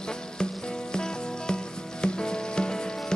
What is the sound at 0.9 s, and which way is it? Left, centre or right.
Music, centre.